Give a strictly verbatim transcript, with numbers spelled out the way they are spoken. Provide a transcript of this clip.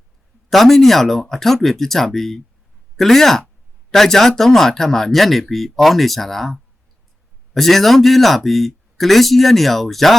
သားမီးနှစ်ယောက်လုံးအထုပ်တွေပစ်ချပြီးကလေးကတိုက်ကြားသုံးလွှာထက်မှညက်နေပြီးအော်နေရှာတာ။အရင်ဆုံးပြေးလာပြီးကလေးရှိတဲ့နေရာကိုရ